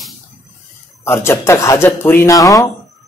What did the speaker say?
और जब तक हाजत पूरी ना हो।